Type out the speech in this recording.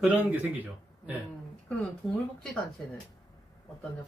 그런 게 생기죠. 예. 그러면 동물복지단체는 어떤